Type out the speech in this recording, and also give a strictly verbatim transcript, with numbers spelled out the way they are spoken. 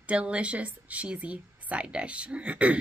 Delicious, cheesy side dish.